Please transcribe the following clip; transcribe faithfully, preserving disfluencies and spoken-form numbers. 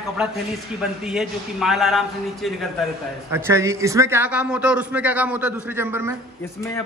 कपड़ा थैली इसकी बनती है जो कि माल आराम से नीचे निकलता रहता है। अच्छा जी, इसमें क्या काम होता है और उसमें क्या काम होता है दूसरे चैम्बर में? इसमें।